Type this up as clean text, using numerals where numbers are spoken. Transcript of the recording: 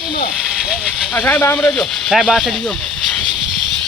આ સાહેબ, આમ રહેજો. સાહેબ, આ સાઈડ જો.